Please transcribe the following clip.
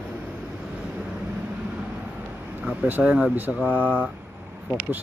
HP saya nggak bisa ke fokus.